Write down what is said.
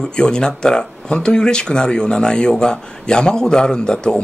ようになったら本当に嬉しくなるような内容が山ほどあるんだと。